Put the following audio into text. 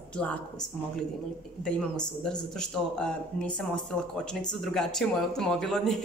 Dlaku smo mogli da imamo sudar, zato što nisam ostavila kočnicu drugačiju moj automobil od nje.